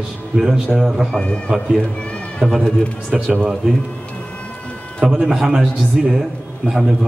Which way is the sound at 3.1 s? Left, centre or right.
Centre.